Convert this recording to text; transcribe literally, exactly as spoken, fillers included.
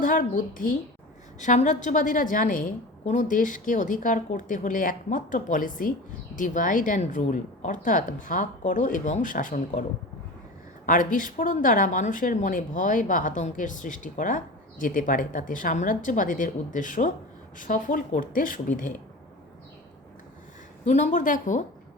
বুদ্ধি। সাম্রাজ্যবাদীরা জানে, কোনো দেশকে অধিকার করতে হলে একমাত্র policy divide and rule, অর্থাৎ ভাগ করো এবং শাসন করো। আর বিস্ফোরণ দ্বারা মানুষের মনে ভয় বা আতঙ্কের সৃষ্টি করা যেতে পারে, তাতে সাম্রাজ্যবাদীদের উদ্দেশ্য সফল করতে সুবিধে। দু নম্বর দেখো।